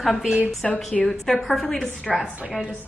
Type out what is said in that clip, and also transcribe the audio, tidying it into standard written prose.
Comfy, so cute. They're perfectly distressed. Like, I just